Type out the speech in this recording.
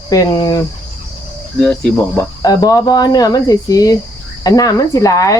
เป็น เนื้อสีม่วงบ่ บ่เนื้อมันสิสีอันน้ำมันสิหลาย